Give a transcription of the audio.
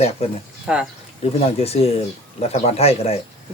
รกเพิ่นน่ะ ค่ะ หรือพี่น้องจะซื้อรัฐบาลไทยก็ได้